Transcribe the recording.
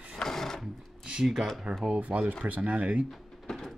She got her whole father's personality.